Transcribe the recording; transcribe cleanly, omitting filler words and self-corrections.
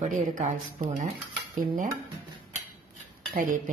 പൊടി ഒരു 1/4 സ്പൂണ്, പിന്നെ കരിവേപ്പില.